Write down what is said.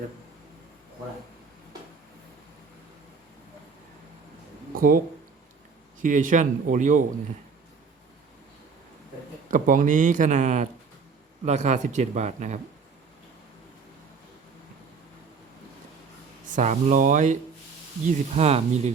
โค้ก Creation Oreo นะฮะ กระป๋องนี้ขนาด ราคา 17 บาทนะครับ 325 มิลลิ